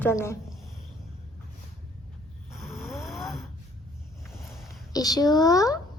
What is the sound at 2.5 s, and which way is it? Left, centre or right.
Snoring, centre.